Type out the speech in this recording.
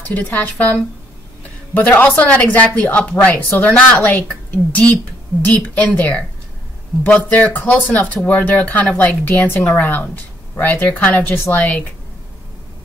To detach from. But they're also not exactly upright. So they're not like deep, deep in there. But they're close enough to where they're kind of like dancing around, right? They're kind of just like